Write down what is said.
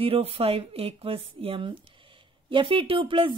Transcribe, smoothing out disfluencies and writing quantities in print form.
05 aqueous M. Fe2 plus.